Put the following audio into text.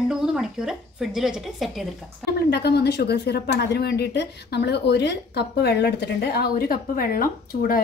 2-3 മണിക്കൂർ ഫ്രിഡ്ജിൽ വെച്ചിട്ട് സെറ്റ് ചെയ്തെടുക്കാം. നമ്മൾ ഉണ്ടാക്കാൻ പോകുന്ന ഷുഗർ സിറപ്പാണ്. അതിന് വേണ്ടിയിട്ട് നമ്മൾ 1 കപ്പ് വെള്ളം എടുത്തിട്ടുണ്ട്. ആ 1 കപ്പ് വെള്ളം ചൂടായി.